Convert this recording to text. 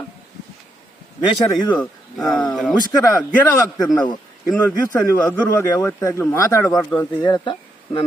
ಬೇಸರ ಇದು ಮುಷ್ಕರ ಗೇರವಾಗ್ತೀರಿ ನಾವು. ಇನ್ನೊಂದು ದಿವಸ ನೀವು ಹಗುರವಾಗಿ ಯಾವತ್ತಾಗ್ಲಿ ಮಾತಾಡಬಾರ್ದು ಅಂತ ಹೇಳ್ತಾ ನನ್ನ.